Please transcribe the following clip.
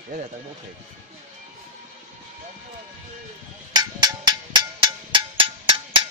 Ya, tak okay.